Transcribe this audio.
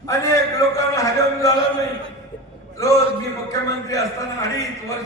अनेक लोकांना हजम झाला नाही. रोज मी मुख्यमंत्री असताना 2.5 वर्ष.